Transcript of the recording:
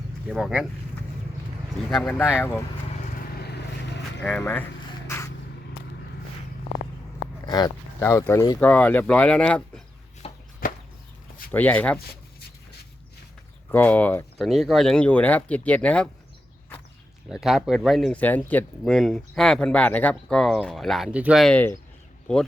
แกบอกงั้น สีทำกันได้ครับผม มา เจ้าตัวนี้ก็เรียบร้อยแล้วนะครับ ตัวใหญ่ครับ ก็ตัวนี้ก็ยังอยู่นะครับ77นะครับ ราคาเปิดไว้175,000 บาทนะครับ ก็หลานจะช่วยโพสต์